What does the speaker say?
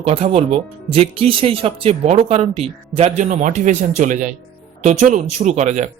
কথা বলবো যে কি সেই সবচেয়ে বড় কারণটি যার জন্য মোটিভেশন চলে যায়। তো চলুন শুরু করা যাক।